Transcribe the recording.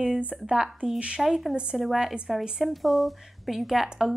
Is that the shape and the silhouette is very simple, but you get a